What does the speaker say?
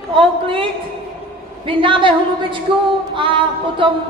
O klid, vyndáme holubičku a potom.